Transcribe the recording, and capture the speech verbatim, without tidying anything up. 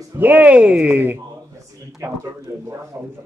Yay!